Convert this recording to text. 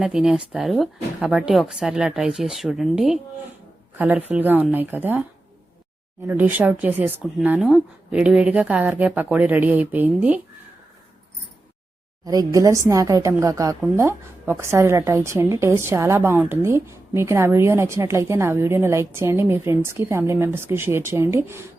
తినేస్తారు. కాబట్టి ఒకసారి ఇలా ట్రై చేసి చూడండి. కలర్ఫుల్గా ఉన్నాయి కదా. నేను డిష్ అవుట్ చేసేసుకుంటున్నాను. వేడివేడిగా కాకరకాయ పకోడీ రెడీ అయిపోయింది. రెగ్యులర్ స్నాక్ ఐటెంగా కాకుండా ఒకసారి ఇలా ట్రై చేయండి, టేస్ట్ చాలా బాగుంటుంది. మీకు నా వీడియో నచ్చినట్లయితే నా వీడియోని లైక్ చేయండి, మీ ఫ్రెండ్స్కి ఫ్యామిలీ మెంబర్స్కి షేర్ చేయండి.